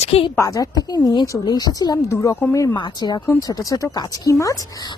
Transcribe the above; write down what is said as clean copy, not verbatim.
আজকে বাজার থেকে নিয়ে চলে এসেছিলাম দু রকমের মাছ, এরকম ছোট ছোট কাচকি মাছ।